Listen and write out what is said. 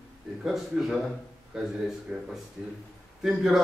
И как свежа хозяйская постель. Ты император.